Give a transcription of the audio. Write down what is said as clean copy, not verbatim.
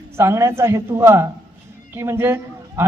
सांगण्याचा हेतू हा की म्हणजे.